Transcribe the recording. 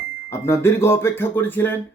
আপনার দীর্ঘ অপেক্ষা করেছিলেন।